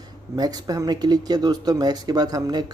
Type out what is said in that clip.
Max पे हमने click किया दोस्तों। मैक्स के बाद हमने